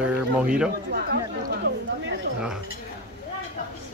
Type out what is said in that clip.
Mojito?